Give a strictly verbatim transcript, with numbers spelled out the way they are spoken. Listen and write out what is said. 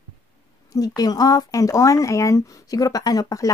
Dito yung off and on. Ayan. Siguro pa, ano, pa.